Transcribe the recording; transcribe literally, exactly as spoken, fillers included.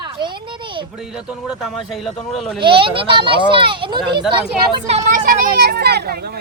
ఏంది ఇది? ఇప్పుడు వీళ్ళతో కూడా తమాషా, వీళ్ళతో కూడా లొల్లి ఏంది పెడతారా నాకు? తమాషా? నువ్వు తీసుకొచ్చినప్పుడు తమాషానే చేస్తారు.